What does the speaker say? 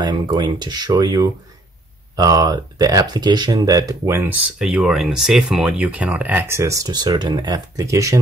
I'm going to show you the application that once you are in safe mode, you cannot access to certain application.